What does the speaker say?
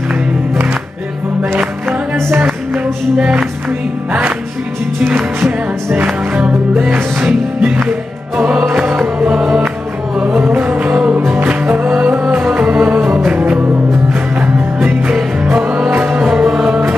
If a man among us has a notion that he's free, I can treat you to the chance down, but let's see, you get oh, oh, oh, oh, oh, you get oh.